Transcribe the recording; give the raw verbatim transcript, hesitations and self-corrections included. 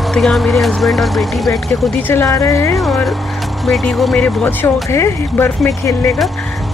तो यहाँ मेरे हस्बैंड और बेटी बैठ के खुद ही चला रहे हैं और बेटी को मेरे बहुत शौक़ है बर्फ़ में खेलने का।